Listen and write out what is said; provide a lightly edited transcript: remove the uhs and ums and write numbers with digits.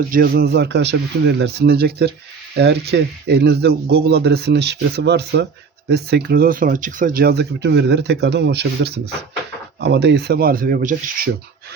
Cihazınızda arkadaşlar bütün veriler silinecektir. Eğer ki elinizde Google adresinin şifresi varsa ve senkronizasyon açıksa cihazdaki bütün verilere tekrardan ulaşabilirsiniz. Ama değilse maalesef yapacak hiçbir şey yok.